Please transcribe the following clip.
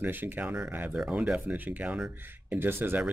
Definition counter, I have their own definition counter, and just as everything